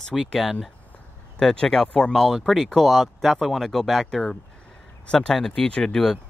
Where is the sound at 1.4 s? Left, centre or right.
Centre.